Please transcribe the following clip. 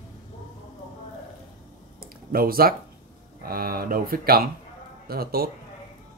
Đầu rắc, đầu phích cắm rất là tốt.